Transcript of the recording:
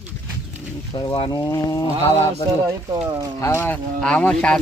કરવાનું? હાવા બધું. એક આમાં.